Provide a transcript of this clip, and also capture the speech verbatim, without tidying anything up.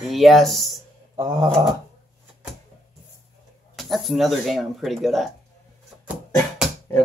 Yes. Ah. Uh, that's another game I'm pretty good at. Yeah.